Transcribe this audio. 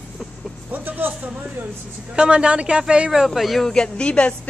Quanto costa, Mario? Come on down to Cafe Europa. You will get the best food.